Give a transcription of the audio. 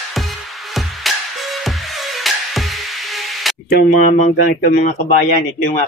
Itong mga manggang ito mga kabayan, ito yung